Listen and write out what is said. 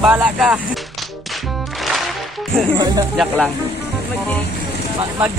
Bala ka. Joke lang. Mag.